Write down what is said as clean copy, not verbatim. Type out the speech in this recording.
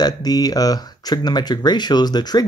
At the trigonometric ratios, the trig